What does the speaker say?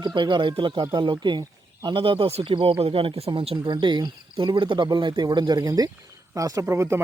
పైగా రైతుల ఖాతాల్లోకి అన్నదాత సుఖీభవ పథకానికి సంబంధించినటువంటి తొలి విడత డబ్బులను అయితే ఇవ్వడం జరిగింది. రాష్ట్ర ప్రభుత్వం.